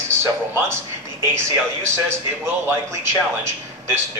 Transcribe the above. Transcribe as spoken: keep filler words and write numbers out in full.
Several months, the A C L U says it will likely challenge this new.